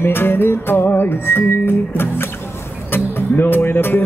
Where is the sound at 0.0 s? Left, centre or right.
Left.